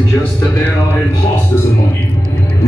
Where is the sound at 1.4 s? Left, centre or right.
Left.